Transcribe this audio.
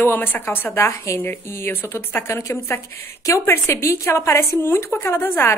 Eu amo essa calça da Renner e eu só tô destacando que eu percebi que ela parece muito com aquela da Zara.